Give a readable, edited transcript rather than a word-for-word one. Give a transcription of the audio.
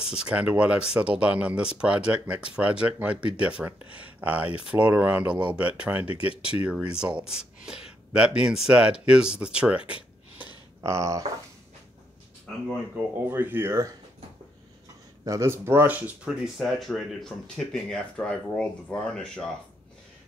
This is kind of what I've settled on on this project. Next project might be different. You float around a little bit trying to get to your results. That being said, here's the trick. I'm going to go over here. Now this brush is pretty saturated from tipping after I've rolled the varnish off.